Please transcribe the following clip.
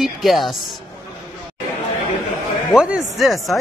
Cheap gas. What is this? I